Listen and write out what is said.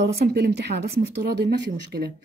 رسمت بالامتحان رسم افتراضي ما في مشكلة.